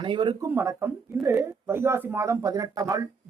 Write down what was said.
அனைவருக்கும் வணக்கம். இன்று வைகாசி மாதம் 18ஆம் நாள்.